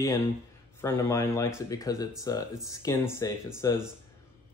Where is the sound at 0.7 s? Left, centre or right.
Centre.